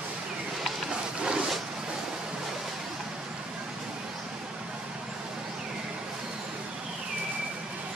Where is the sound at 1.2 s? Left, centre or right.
Centre.